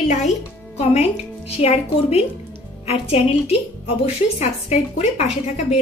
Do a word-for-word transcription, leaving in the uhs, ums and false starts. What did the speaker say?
Like, comment, share করবেন আর চ্যানেলটি অবশ্যই সাবস্ক্রাইব করে পাশে থাকা বেল।